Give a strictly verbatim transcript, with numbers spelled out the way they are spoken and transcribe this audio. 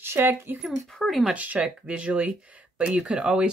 Check, you can pretty much check visually, but you could always